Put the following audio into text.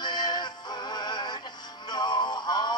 Clifford, no.